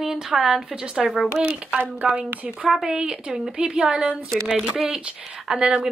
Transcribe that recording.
In Thailand for just over a week. I'm going to Krabi, doing the Phi Phi Islands, doing Railay Beach, and then I'm going